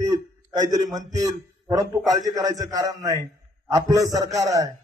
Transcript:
काहीतरी म्हणतील, परंतु काळजी करायचं कारण नाही. आपलं सरकार आहे.